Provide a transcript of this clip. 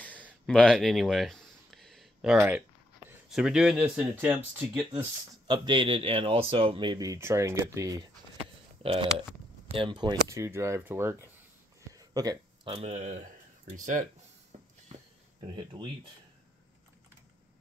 But anyway, all right. So we're doing this in attempts to get this updated and also maybe try and get the M.2 drive to work. Okay, I'm going to reset. I'm going to hit delete.